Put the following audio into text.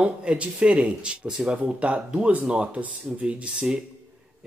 É diferente. Você vai voltar duas notas em vez de ser